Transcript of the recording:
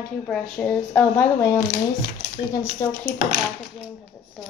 Two brushes. Oh, by the way, on these, you can still keep the packaging because it's still